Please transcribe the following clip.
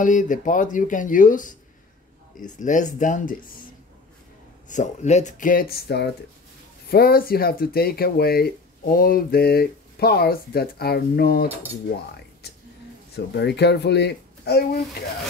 The part you can use is less than this. So let's get started. First, you have to take away all the parts that are not white. So very carefully, I will cut.